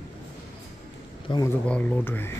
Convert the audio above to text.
ད་ང་ཚོ་ཕར་ལོག་འགྲོ་ཡིན།